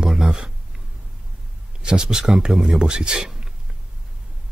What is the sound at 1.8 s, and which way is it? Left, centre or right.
Speech, centre.